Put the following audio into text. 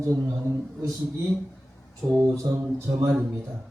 전을 하는 의식이 조전점안입니다.